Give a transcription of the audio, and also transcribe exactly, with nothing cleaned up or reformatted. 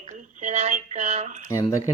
അസ്സലാമലൈക്കും. എന്തൊക്കെ?